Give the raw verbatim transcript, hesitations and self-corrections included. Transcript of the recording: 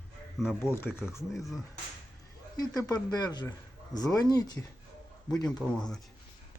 На болтиках знизу. І тепер держить. Звоніть, будемо допомагати.